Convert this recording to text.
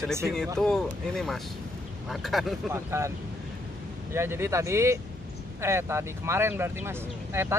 Sleeping itu ini, Mas, makan. Makan. Ya, jadi tadi kemarin berarti, Mas.